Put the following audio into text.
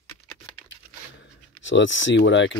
So let's see what I can